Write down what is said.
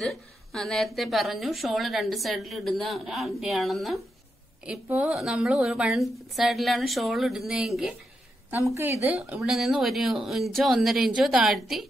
നേരത്തെ പറഞ്ഞു ഷോള് രണ്ട് സൈഡിൽ ഇടുന്ന ഒരാളുടെയാണെന്ന്. ഇപ്പോൾ നമ്മൾ ഒരു വൺ സൈഡിലാണ് ഷോൾ ഇടുന്നതെങ്കിൽ നമുക്ക് ഇത് ഇവിടെ നിന്ന് 1 ഇഞ്ചോ 1.5 ഇഞ്ചോ താഴ്ത്തി.